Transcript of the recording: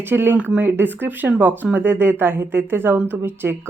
याची लिंक मी डिस्क्रिप्शन बॉक्समध्ये देत आहे, तेथे जाऊन तुम्ही चेक.